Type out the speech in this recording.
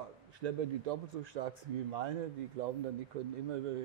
Schlepper, die doppelt so stark sind wie meine, die glauben dann, die können immer über